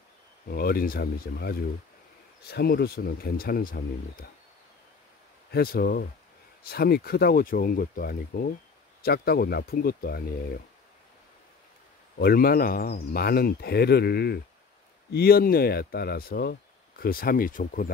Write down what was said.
어린 삼이지만 아주 삼으로서는 괜찮은 삼입니다. 해서 삼이 크다고 좋은 것도 아니고 작다고 나쁜 것도 아니에요. 얼마나 많은 대를 이었느냐에 따라서 그 삼이 좋고.